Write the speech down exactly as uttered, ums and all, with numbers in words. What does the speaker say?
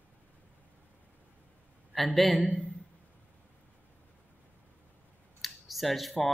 and then search for.